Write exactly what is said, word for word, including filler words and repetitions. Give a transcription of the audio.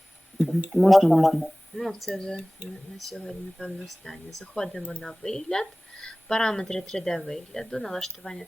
Мгм. Можна, можна. Ну, це вже на, на сьогодні, напевно, останнє. Заходимо на вигляд, параметри три D вигляду, налаштування.